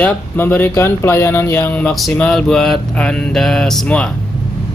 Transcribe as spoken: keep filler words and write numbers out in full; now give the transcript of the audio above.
Siap memberikan pelayanan yang maksimal buat Anda semua.